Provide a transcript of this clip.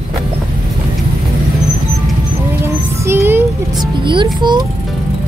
As you can see, it's beautiful.